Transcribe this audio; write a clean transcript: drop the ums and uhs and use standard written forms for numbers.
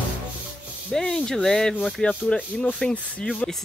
Bem de leve, uma criatura inofensiva. Esse